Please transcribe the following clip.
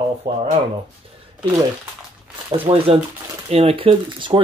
Cauliflower. I don't know. Anyway, that's one he's done. And I could score.